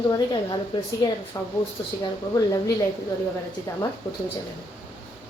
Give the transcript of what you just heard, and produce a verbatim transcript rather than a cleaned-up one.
তোমাদেরকে আমি ভালো করে শিখে সমস্ত শেয়ার করবো lovely life with Anima ব্যানার্জিতে, আমার প্রথম চ্যানেলে।